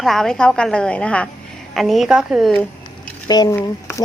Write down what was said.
เคล้าให้เข้ากันเลยนะคะ อันนี้ก็คือ เป็น